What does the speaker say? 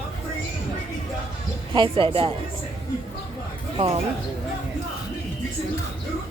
ใครใส่ได้ หอม